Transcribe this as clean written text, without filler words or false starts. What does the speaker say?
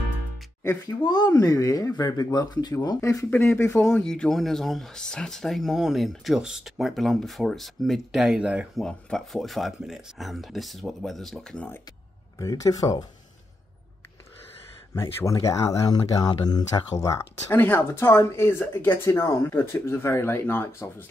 If you are new here, very big welcome to you all. If you've been here before, you join us on Saturday morning. Just won't be long before it's midday though. Well, about 45 minutes. And this is what the weather's looking like. Beautiful. Makes you want to get out there on the garden and tackle that. Anyhow, the time is getting on, but it was a very late night because obviously